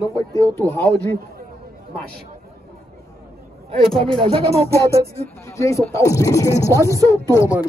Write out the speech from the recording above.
Não vai ter outro round. Marcha. Aí, família, joga a mão pro alto antes do DJ soltar o beat, que ele quase soltou, mano.